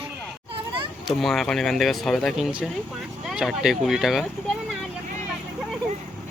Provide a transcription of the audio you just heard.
তো মা এখন এখান থেকে সবেদা কিনছে, 4টে 20 টাকা।